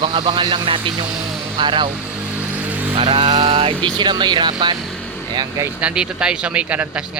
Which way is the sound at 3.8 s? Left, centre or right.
Right.